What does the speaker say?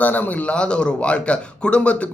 இல்லாத ஒரு வாழ்க்கை, குடும்பத்துக்கு.